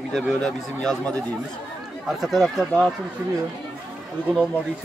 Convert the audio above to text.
Bir de böyle bizim yazma dediğimiz. Arka tarafta dağıtım sürüyor. Uygun olmadığı için.